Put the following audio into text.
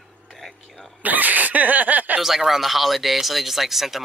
It was like around the holidays, so they just like sent them.